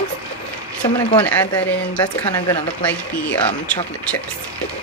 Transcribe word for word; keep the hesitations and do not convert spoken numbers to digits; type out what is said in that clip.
So I'm gonna go and add that in. That's kinda gonna look like the um, chocolate chips.